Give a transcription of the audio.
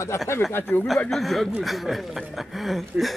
Sɛ meka kyerɛ obi bɛdwo nsu agu so no.